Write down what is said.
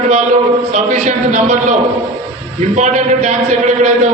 వాళ్ళు సఫిషియంట్ నెంబర్లో important tanks ఎక్కడెక్కడైతే.